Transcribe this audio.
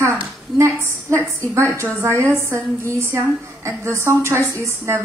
Next, let's invite Josiah Sen Yi Xiang, and the song choice is Never.